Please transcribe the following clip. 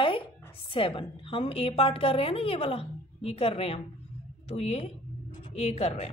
7। हम ए पार्ट कर रहे हैं ना, ये वाला ये कर रहे हैं हम, तो ये ए कर रहे हैं।